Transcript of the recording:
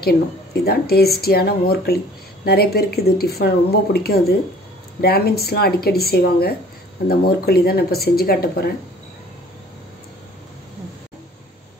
இதுதான் டேஸ்டியான மோர்களி. நிறைய பேருக்கு இது டிஃபன் ரொம்ப பிடிக்கும். அது பிராமின்ஸ்லாம் அடிக்கடி செய்வாங்க. அந்த மோர்களி தான் நான் இப்போ செஞ்சு காட்ட போகிறேன்.